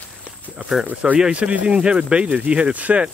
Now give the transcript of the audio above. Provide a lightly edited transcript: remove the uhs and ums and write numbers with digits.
Apparently. So yeah, he said he didn't even have it baited. He had it set.